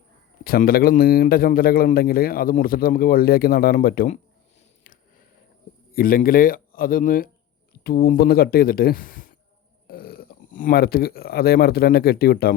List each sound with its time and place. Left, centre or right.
0.4 s a man's voice: left
5.9 s a man's voice: left